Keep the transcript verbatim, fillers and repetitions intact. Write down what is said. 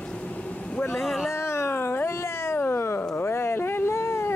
Well, hello, hello, well, hello.